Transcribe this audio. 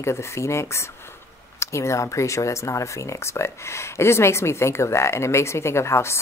Of the phoenix, even though I'm pretty sure that's not a phoenix, but it just makes me think of that, and it makes me think of how